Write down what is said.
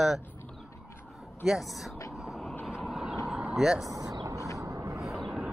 Yes. Yes.